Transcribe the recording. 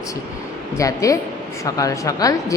যাতে সকাল সকাল।